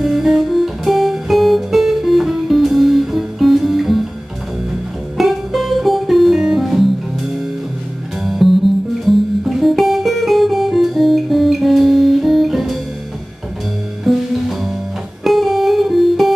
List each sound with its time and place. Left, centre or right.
0.0 s guitar: centre
5.1 s music: centre
14.0 s music: centre